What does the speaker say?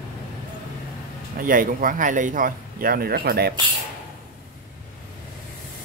Nó dày cũng khoảng 2 ly thôi. Dao này rất là đẹp.